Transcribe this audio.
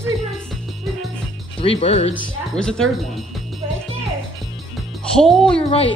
Three birds. Three birds. Three birds? Yeah. Where's the third one? Right there. Oh, you're right.